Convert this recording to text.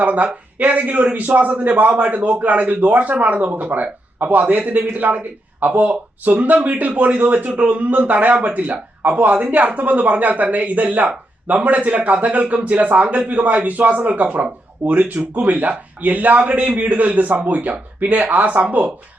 നടന്നാൽ ഏതെങ്കിലും ഒരു വിശ്വാസത്തിന്റെ ഭാഗമായിട്ട് നോക്കുകയാണെങ്കിൽ ദോഷമാണെന്ന് നമുക്ക് പറയാം. അപ്പോൾ അദ്ദേഹത്തിന്റെ വീട്ടിലാണെങ്കിൽ, അപ്പോ സ്വന്തം വീട്ടിൽ പോലും ഇത് വെച്ചിട്ട് ഒന്നും തടയാൻ പറ്റില്ല. അപ്പോ അതിന്റെ അർത്ഥമെന്ന് പറഞ്ഞാൽ തന്നെ ഇതെല്ലാം നമ്മുടെ ചില കഥകൾക്കും ചില സാങ്കല്പികമായ വിശ്വാസങ്ങൾക്കപ്പുറം ഒരു ചുക്കുമില്ല. എല്ലാവരുടെയും വീടുകളിൽ ഇത് സംഭവിക്കാം. പിന്നെ ആ സംഭവം